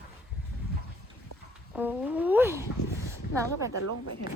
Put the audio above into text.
โอ้ย น้ำก็เป็นแต่ลงไปเถอะ